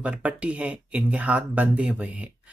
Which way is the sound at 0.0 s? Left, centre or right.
Centre.